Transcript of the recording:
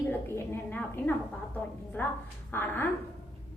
விலக்கு என்னென்ன அப்படின்னு நம்ம பார்த்தோம் இல்லைங்களா? ஆனால்